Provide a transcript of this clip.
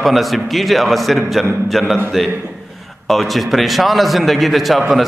په نصیب کیږي هغه صرف جنت دی، او چې پریشانه زندگی د چا په.